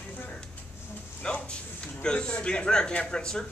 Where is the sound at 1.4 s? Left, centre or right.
Centre.